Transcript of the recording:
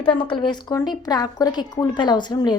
ఉల్లిపాయ ముక్కలు వేసుకోండి. ఇప్పుడు ఆకుకూరకి ఎక్కువ ఉల్లిపాయలు అవసరం లేదు.